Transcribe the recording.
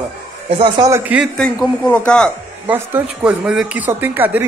Essa sala aqui tem como colocar bastante coisa, mas aqui só tem cadeira.